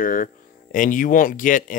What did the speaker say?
And you won't get